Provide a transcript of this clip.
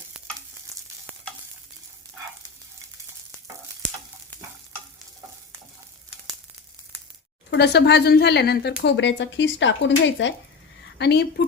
थोडंसं भाजून झाल्यानंतर खोबऱ्याचा खीस टाकून घ्यायचा आहे आणि.